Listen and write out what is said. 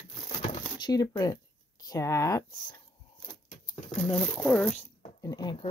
Cheetah print cats, and then of course an anchor.